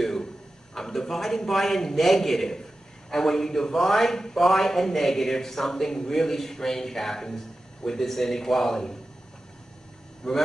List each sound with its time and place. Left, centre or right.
0.7 s a man's voice: centre
10.2 s speech: centre